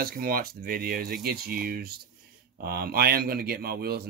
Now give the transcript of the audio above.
Guys can watch the videos. It gets used. I am going to get my wheels.